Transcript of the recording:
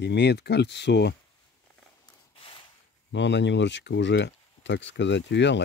Имеет кольцо. Но она немножечко уже, так сказать, вялая.